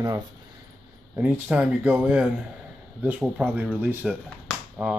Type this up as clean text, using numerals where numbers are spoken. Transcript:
Enough. And each time you go in, this will probably release it.